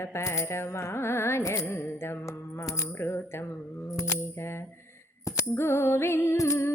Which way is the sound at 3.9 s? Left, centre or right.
Left.